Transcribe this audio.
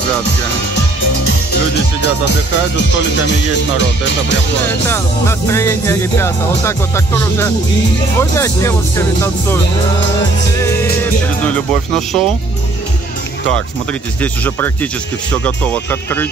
Ребятки. Люди сидят, отдыхают, за столиками есть народ. Это прям классно. Это настроение, ребята. Вот так вот актер уже с двумя девушками танцует. Очередную любовь нашел. Так, смотрите, здесь уже практически все готово к открытию.